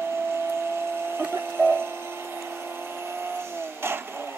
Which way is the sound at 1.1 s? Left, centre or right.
Right.